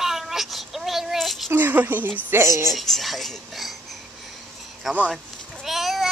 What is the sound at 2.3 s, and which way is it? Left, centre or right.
Speech, right.